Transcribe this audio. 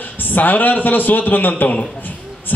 ಸಾವಿರಾರು ಸಲ ಸೋತ್ ಬಂದಂತವನು.